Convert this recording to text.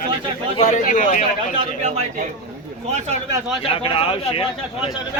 64, 64 રૂપિયા, 1000 રૂપિયા માહિતી 64 રૂપિયા, 64, 64 રૂપિયા, 64, 64 રૂપિયા.